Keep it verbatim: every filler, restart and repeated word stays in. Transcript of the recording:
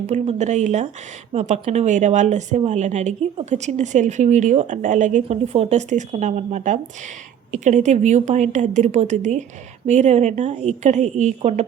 Temple ముందర ఇలా మా పక్కన వేరే వాళ్ళు వస్తే వాళ్ళని అడిగి ఒక చిన్న selfie video and అలాగే కొన్ని ఫొటోస్ తీసుకున్నాం అనమాట. ఇక్కడైతే వ్యూ పాయింట్ అద్దరిపోతుంది. మీరు ఎవరైనా ఇక్కడ ఈ కొండ.